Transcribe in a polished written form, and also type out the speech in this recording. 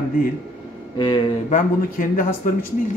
değil. Ben bunu kendi hastalarım için değil,